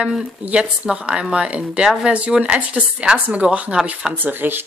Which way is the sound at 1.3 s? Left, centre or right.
Right.